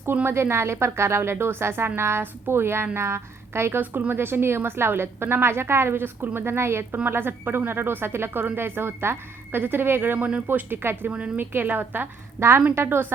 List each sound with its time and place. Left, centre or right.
0.3 s a woman's voice: right
3.8 s a woman's voice: right
6.9 s a woman's voice: right
10.2 s speech: right
10.5 s a woman's voice: right
12.4 s a woman's voice: right